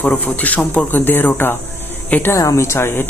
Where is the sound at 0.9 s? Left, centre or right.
Left.